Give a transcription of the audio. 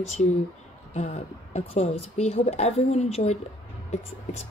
To a close. We hope everyone enjoyed.